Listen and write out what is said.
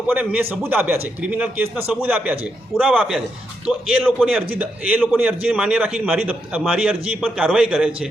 લોકોને મેં સબૂત આપ્યા છે, ક્રિમિનલ કેસના સબૂત આપ્યા છે, પુરાવા આપ્યા છે, તો એ લોકોની અરજી માન્ય રાખીને મારી અરજી પર કાર્યવાહી કરે છે.